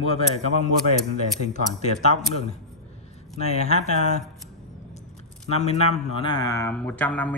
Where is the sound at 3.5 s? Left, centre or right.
Left.